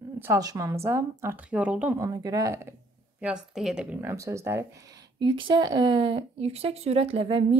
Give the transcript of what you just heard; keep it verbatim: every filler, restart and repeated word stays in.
Çalışmamıza. Artıq yoruldum, ona görə biraz deyə də bilmirəm sözləri. Yüksək, e, yüksək sürətlə və.